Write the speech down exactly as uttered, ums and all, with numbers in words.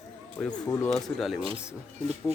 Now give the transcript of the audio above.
ওই ফুলও আছে, ডালিম আছে, কিন্তু।